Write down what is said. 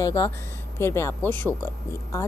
जाएगा, फिर मैं आपको शो करूँगी। आज।